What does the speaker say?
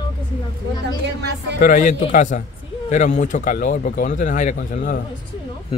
Pero ahí en tu casa. Pero mucho calor, porque vos no tenés aire acondicionado. Eso sí, no.